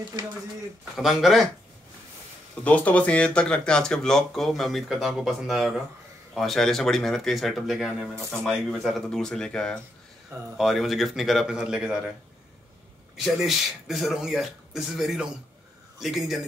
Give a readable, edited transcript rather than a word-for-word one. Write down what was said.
खत्म करें तो दोस्तों, बस यहीं तक रखते हैं आज के ब्लॉग को। मैं उम्मीद करता हूँ आपको पसंद आया होगा। और शैलेश ने बड़ी मेहनत की सेटअप लेके आने में, अपना माइक भी बेचारा तो दूर से लेके आया। और ये मुझे गिफ्ट नहीं करा, अपने साथ लेके जा रहा है। शैलेश, this is wrong यार, this is very wrong, लेकिन नहीं जाने।